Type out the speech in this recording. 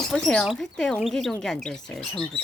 보세요. 횃대에 옹기종기 앉아있어요. 전부 다.